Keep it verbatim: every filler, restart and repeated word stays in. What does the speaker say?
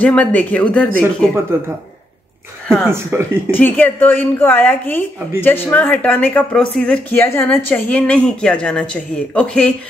मुझे मत देखिए, उधर देखिए। सर को पता था। हाँ ठीक है। तो इनको आया कि चश्मा हटाने का प्रोसीजर किया जाना चाहिए, नहीं किया जाना चाहिए। ओके।